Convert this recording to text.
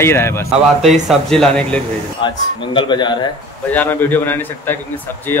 ही रहा है बस। अब आते ही सब्जी लाने के लिए भेज। आज मंगल बाजार है, बाजार में वीडियो बना नहीं सकता क्योंकि सब्जी।